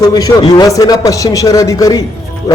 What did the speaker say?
सोमेश्वर, युवासेना पश्चिम शहर अधिकारी.